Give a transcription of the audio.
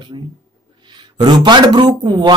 रहे हैं। Rupert Brooke.